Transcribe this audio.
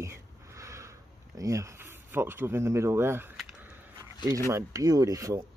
Yeah, foxglove in the middle there. These are my beautiful